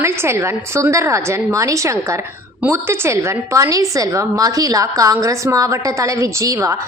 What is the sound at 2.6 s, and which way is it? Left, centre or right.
A woman's voice, right.